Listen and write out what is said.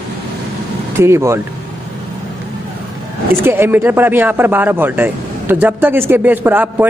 3 volt. इसके ammeter पर अभी यहाँ पर 12 वोल्ट है। तो जब तक इसके बेस पर आप